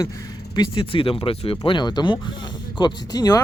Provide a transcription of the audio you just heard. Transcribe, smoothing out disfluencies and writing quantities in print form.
Пестицидом працює, поняли? Тому, хлопці, ті нюанси.